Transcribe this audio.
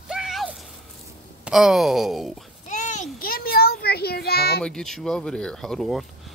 Oh. Dang, get me over here, Dad. I'm gonna get you over there. Hold on.